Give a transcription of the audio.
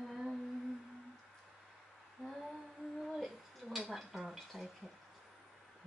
Will that branch take it?